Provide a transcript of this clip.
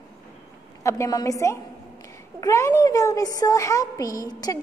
अपने मम्मी से, Granny will be so happy to